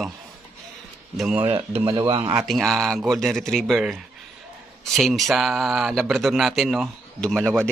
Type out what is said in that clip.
Dumalawa ang ating golden retriever. Same sa Labrador natin, no? Dumalawa.